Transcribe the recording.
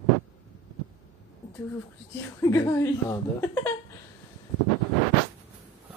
Ты уже включила, говори. А, да?